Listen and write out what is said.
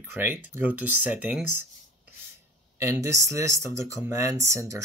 Crate, go to settings, and this list of the command center.